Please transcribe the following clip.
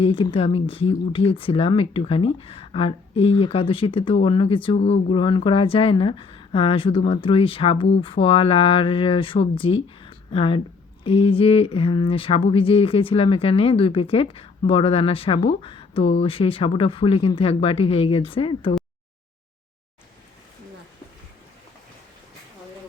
কিন্তু আমি ঘি উঠিয়েছিলাম একটুখানি। আর এই একাদশীতে তো অন্য কিছু গ্রহণ করা যায় না, শুধুমাত্র এই সাবু, ফল আর সবজি। আর এই যে সাবু ভিজিয়ে রেখেছিলাম এখানে 2 প্যাকেট বড় দানার সাবু, তো সেই সাবুটা ফুলে কিন্তু এক বাটি হয়ে গেছে। তো। না।